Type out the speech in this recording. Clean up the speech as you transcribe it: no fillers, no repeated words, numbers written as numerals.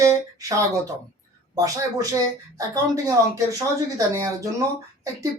স্বাগতম। বাসায় বসে অ্যাকাউন্টিং এর অঙ্কের সহযোগিতা নেওয়ার জন্য একটি।